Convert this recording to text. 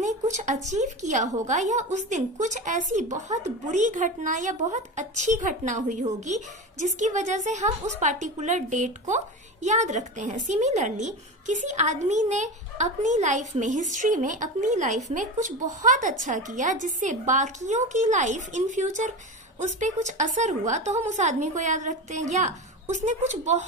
कुछ अचीव किया होगा या उस दिन कुछ ऐसी बहुत बुरी घटना या बहुत अच्छी घटना हुई होगी जिसकी वजह से हम उस पार्टिकुलर डेट को याद रखते हैं। सिमिलरली किसी आदमी ने अपनी लाइफ में, हिस्ट्री में, अपनी लाइफ में कुछ बहुत अच्छा किया जिससे बाकियों की life in future उस पर कुछ असर हुआ, तो हम उस आदमी को याद रखते हैं। या उसने कुछ बहुत